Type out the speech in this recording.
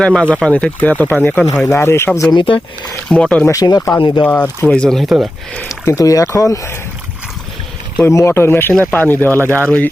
মাজা পানি থাকতো, এত পানি এখন হয় না। আর এসব জমিতে মোটর মেশিনে পানি দেওয়ার প্রয়োজন হইতো না, কিন্তু এখন ওই মোটর মেশিনে পানি দেওয়া লাগে। আর ওই